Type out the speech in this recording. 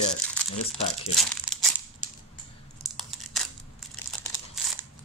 Get in this pack here?